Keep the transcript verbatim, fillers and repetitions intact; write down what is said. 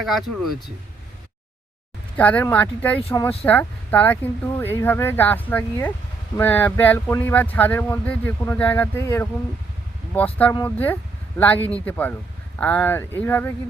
গাছও রয়েছে। যাদের মাটিটাই সমস্যা, তারা কিন্তু এইভাবে গাছ লাগিয়ে ব্যালকনি বা ছাদের মধ্যে যে কোনো জায়গাতেই এরকম বস্তার মধ্যে লাগিয়ে নিতে পারো। আর এইভাবে কিন্তু।